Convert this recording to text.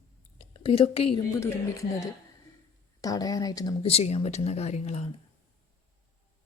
അപ്പോൾ ഇതൊക്കെ ഇരുമ്പ് തുരുമ്പിക്കുന്നത് തടയാനായിട്ട് നമുക്ക് ചെയ്യാൻ പറ്റുന്ന കാര്യങ്ങളാണ്.